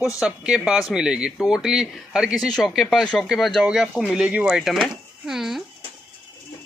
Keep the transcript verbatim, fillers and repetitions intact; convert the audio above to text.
सबके पास मिलेगी टोटली, हर किसी शॉप के पास शॉप के पास जाओगे आपको मिलेगी वो आइटम है। हम्म।